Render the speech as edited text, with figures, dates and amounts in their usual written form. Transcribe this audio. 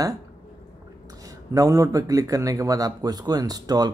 Download पर click करने के बाद आपको इसको इंस्टॉल।